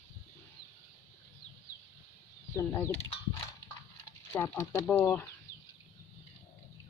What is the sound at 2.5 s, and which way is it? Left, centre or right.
Speech, centre.